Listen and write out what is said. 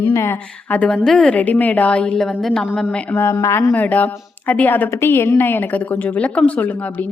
என்ன? அது வந்து ரெடிமேடா இல்லை வந்து நம்ம மேன்மேடா? அதை பற்றி என்ன, எனக்கு அது கொஞ்சம் விளக்கம் சொல்லுங்க அப்படின்னு.